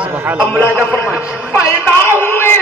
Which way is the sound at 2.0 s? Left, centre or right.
Left.